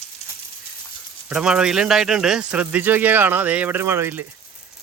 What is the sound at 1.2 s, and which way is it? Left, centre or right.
Speech, centre.